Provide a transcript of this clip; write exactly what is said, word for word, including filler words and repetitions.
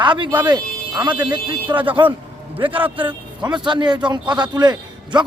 স্বাভাবিকভাবে আমাদের নেতৃত্বরা যখন বেকারত্বের সমস্যা নিয়ে যখন কথা তুলে, যখন।